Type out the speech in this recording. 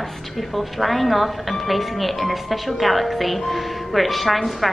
Before flying off and placing it in a special galaxy where it shines brightly.